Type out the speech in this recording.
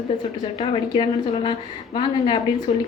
சொட்டு சொட்டாக வடிக்கிறாங்கன்னு சொல்லலாம். வாங்குங்க அப்படின்னு சொல்லி.